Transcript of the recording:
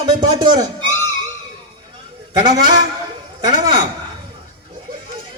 போய் பாட்டு வரேன். கனவா கனவா.